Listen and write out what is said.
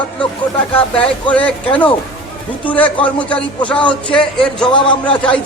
লক্ষ টাকা ব্যয় করে কেন ভুতুড়ে কর্মচারী পোষা হচ্ছে, এর জবাব আমরা চাইছি।